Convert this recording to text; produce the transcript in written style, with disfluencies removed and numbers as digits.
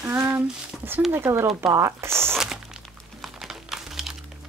This one's like a little box.